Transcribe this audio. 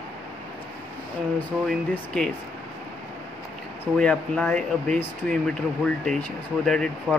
So in this case, so we apply a base to emitter voltage so that it